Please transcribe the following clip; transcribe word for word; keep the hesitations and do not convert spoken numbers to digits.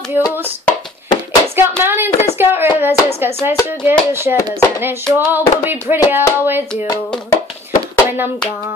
Views. It's got mountains, it's got rivers, it's got sights to give you shivers, and it sure will be prettier with you when I'm gone.